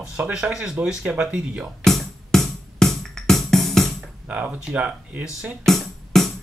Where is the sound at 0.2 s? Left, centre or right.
Centre.